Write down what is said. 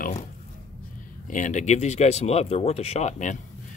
And give these guys some love. They're worth a shot, man.